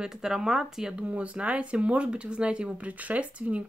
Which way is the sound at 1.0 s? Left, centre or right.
Right.